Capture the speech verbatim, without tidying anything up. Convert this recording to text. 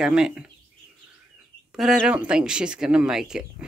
But I don't think she's gonna make it.